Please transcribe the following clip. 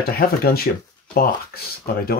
I have a gunship box, but I don't